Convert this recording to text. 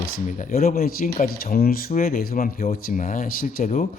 있습니다. 여러분이 지금까지 정수에 대해서만 배웠지만 실제로